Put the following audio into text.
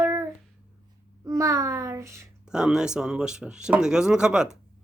Mar. Tamam neyse onu boş ver. Şimdi gözünü kapat.